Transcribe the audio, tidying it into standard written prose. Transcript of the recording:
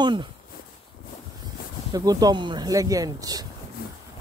On. Joku tommonen Legends.